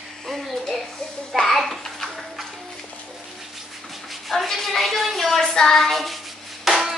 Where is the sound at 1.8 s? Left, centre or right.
Centre.